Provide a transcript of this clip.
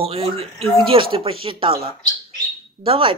И где ж ты посчитала? Давай.